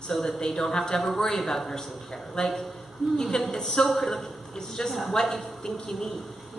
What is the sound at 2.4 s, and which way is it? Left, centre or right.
A man's voice, left.